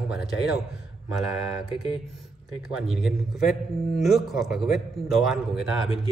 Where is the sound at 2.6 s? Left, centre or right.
Centre.